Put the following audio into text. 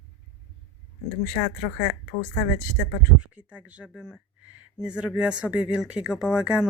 Będę musiała trochę poustawiać te paczuszki tak, żebym nie zrobiła sobie wielkiego bałaganu.